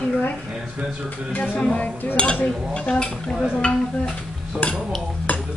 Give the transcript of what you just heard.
You like? And Spencer finishes Got some saucy stuff that goes along with it. So Como.